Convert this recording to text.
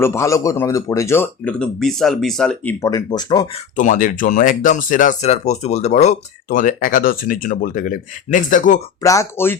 ভালো করে তোমরা কিন্তু পড়ে যাও, এগুলো কিন্তু বিশাল বিশাল ইম্পর্টেন্ট প্রশ্ন তোমাদের জন্য, একদম সেরা সেরার প্রশ্ন বলতে পারো তোমাদের একাদশ শ্রেণীর জন্য বলতে গেলে। নেক্সট দেখো, প্রাক।